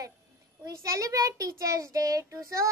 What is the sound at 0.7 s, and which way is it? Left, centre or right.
A child's voice, right.